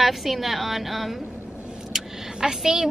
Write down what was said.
I've seen that on, I seen